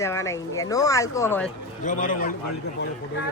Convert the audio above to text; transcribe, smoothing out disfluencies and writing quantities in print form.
જવાના ઇન્ડિયા, નો આલ્કોહોલ. જો મારો વર્લ્ડ કપ વાળો ફોટો.